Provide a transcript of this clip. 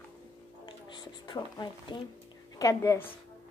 So let's put my thing. Look at this.